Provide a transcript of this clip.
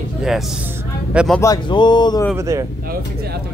Yes. Hey, my bike is all the way over there. I will fix it after.